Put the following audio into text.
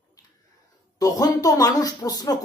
তখন তো মানুষ প্রশ্ন।